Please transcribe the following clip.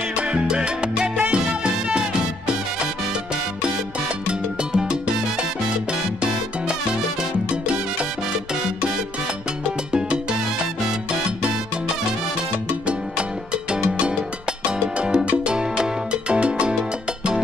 Bembe. Que tenga bembé.